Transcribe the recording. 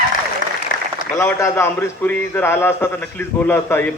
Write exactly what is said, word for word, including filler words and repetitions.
मला वाटतं आज अमरीश पुरी जर आला असता तर नक्कीच बोलला असता. हे.